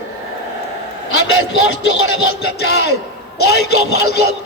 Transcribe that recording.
আমরা স্পষ্ট করে বলতে চাই, ওই গোপালগঞ্জ।